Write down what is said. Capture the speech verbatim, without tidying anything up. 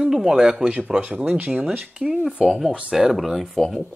Moléculas de prostaglandinas que informam o cérebro, né, informam o